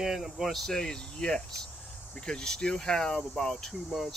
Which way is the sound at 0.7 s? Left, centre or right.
Centre.